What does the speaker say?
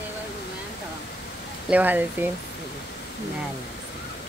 Le vas a decir. Menos.